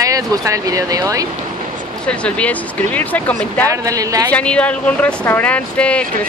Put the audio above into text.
Les gustará el video de hoy. No se les olvide suscribirse, comentar, darle like. Si han ido a algún restaurante que les